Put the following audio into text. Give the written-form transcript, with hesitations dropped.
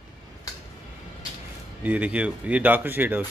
ये देखिए, ये डार्कर शेड है।